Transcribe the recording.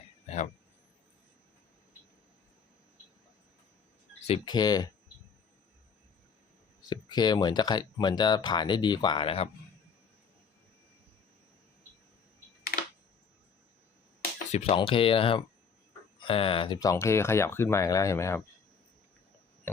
นะครับ 10K 10K เหมือนจะผ่านได้ดีกว่านะครับ 12K นะครับ 12K ขยับขึ้นมาอีกแล้วเห็นไหมครับ